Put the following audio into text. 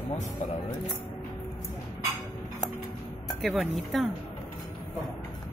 Para ver. Qué bonita.